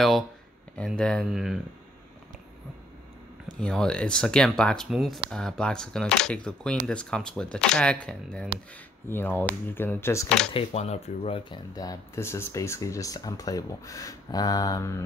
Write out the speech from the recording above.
And then, you know, it's again black's move. Black's gonna take the queen. This comes with the check, and then, you know, you're just gonna take one of your rook, and this is basically just unplayable.